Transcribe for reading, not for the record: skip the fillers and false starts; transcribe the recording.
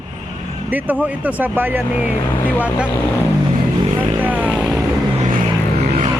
Dito ho ito sa bayan ni Diwata. At